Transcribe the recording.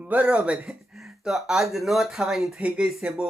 બરોબર. તો આજ ન થવાની થઈ ગઈ છે બહુ.